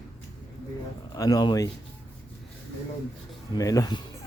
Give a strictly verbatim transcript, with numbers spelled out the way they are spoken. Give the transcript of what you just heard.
Ano amoy? Melon. Melon.